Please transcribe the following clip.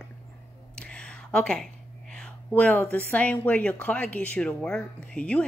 Okay. Well, the same way your car gets you to work, you